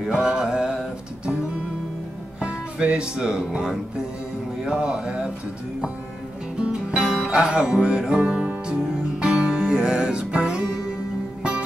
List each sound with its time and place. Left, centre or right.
0.0 s music: centre
2.4 s speech: right
6.6 s music: right
7.0 s music: centre